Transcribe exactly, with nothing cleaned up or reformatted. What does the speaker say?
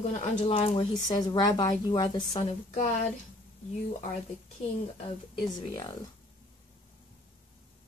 I'm going to underline where he says, Rabbi, you are the Son of God. You are the King of Israel.